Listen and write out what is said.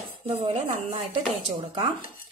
ഇതുപോലെ നന്നായിട്ട് തേച്ച് കൊടുക്കാം.